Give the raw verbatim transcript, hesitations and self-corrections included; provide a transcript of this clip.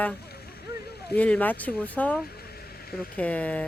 일 마치고서 이렇게.